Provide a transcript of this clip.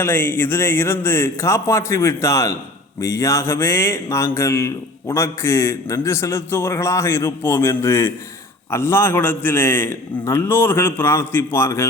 இதிலே இருந்து காப்பாற்றிவிட்டால் மெய்யாகவே நாங்கள் உனக்கு நன்றி செலுத்துபவர்களாக இருப்போம் என்று அல்லாஹ்விடத்திலே நல்லோர்கள் பிரார்த்திப்பார்கள்.